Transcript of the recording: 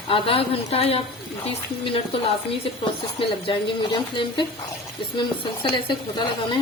आधा घंटा या 20 मिनट तो लाजमी से प्रोसेस में लग जाएंगे मीडियम फ्लेम पे। इसमें मुसलसल ऐसे घोटा लगाना है।